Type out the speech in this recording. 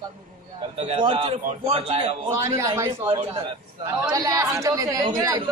कल तो कह रहा था फॉर्च्यूनर लाएगा वो। सॉरी यार भाई, सॉरी यार। चल ऐसे ही चल लेते हैं।